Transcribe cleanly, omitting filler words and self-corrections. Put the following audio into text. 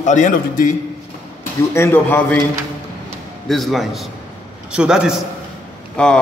At the end of the day, you end up having these lines. So that is